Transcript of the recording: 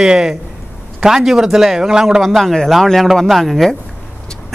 காஞ்சிபுரத்தில் இவங்கெல்லாம் கூட வந்தாங்க, லாவண்யா கூட வந்தாங்கங்க.